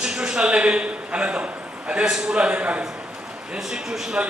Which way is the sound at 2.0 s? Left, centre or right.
Centre.